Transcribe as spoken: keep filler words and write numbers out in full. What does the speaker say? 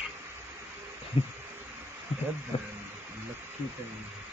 Lucky.